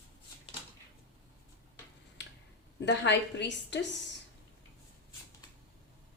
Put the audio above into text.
The High Priestess.